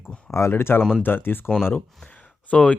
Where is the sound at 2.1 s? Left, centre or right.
Left.